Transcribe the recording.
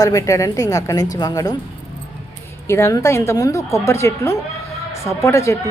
పెట్టాడంటే ఇంక అక్కడి నుంచి వంగడు. ఇదంతా ఇంతకుముందు కొబ్బరి చెట్లు, సపోటా చెట్లు.